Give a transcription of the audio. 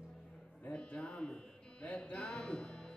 That diamond, that diamond.